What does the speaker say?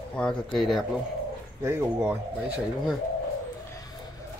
Hoa cực kỳ đẹp luôn, giấy gù rồi, 7 xị luôn ha.